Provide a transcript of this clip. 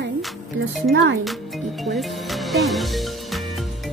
9 plus 9 equals 10.